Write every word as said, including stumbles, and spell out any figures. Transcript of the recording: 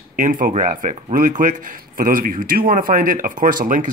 infographic. Really quick, for those of you who do want to find it, of course, a link is